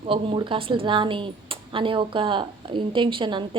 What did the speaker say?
ఒక మూడు కాసులు రాని అనే ఒక ఇంటెన్షన్ అంతే.